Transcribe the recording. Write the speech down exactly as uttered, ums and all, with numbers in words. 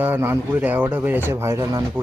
নানপুরের অ্যাওয়ার্ডও বেড়েছে, ভাইরাল নানপুরি।